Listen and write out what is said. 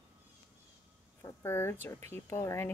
For birds or people or anything.